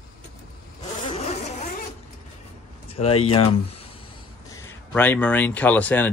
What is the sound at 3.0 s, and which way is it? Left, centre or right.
Speech, centre.